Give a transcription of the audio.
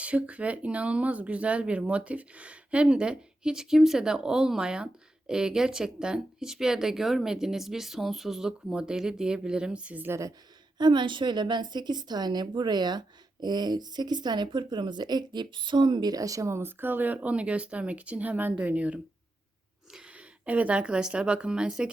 Şık ve inanılmaz güzel bir motif. Hem de hiç kimsede olmayan, gerçekten hiçbir yerde görmediğiniz bir sonsuzluk modeli diyebilirim sizlere. Hemen şöyle ben 8 tane buraya 8 tane pırpırımızı ekleyip son bir aşamamız kalıyor. Onu göstermek için hemen dönüyorum. Evet arkadaşlar, bakın ben 8